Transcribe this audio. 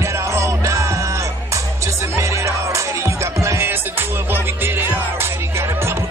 That I hold down. Just admit it already. You got plans to do it, but we did it already. Got a couple.